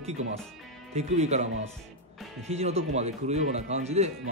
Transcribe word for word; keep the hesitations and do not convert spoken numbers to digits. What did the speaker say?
きく回す。手首から回す。肘のとこまで来るような感じで。